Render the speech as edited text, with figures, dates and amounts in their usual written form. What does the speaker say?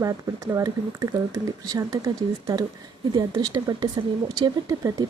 బాధపడుతున్న వారికి విముక్తి కలుగుతుంది. ప్రశాంతంగా జీవిస్తారు. ఇది అదృష్టం పట్టే సమయము. చేపట్టే ప్రతి